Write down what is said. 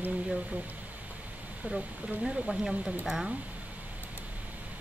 ខ្ញុំយករូបនេះរូបរបស់ខ្ញុំតែម្ដង។